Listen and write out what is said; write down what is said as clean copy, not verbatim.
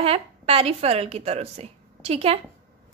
है पेरिफेरल की तरफ से, ठीक है।